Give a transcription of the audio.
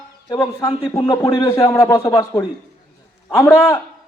এবং শান্তিপূর্ণ পরিবেশে আমরা বসবাস করি। আমরা।